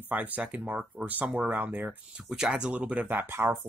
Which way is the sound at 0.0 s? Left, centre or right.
Right.